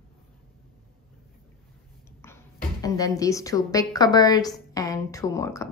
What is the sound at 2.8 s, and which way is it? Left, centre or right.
A woman's voice, centre.